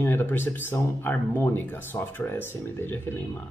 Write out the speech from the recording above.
Aí da percepção harmônica, software SMD de Lima.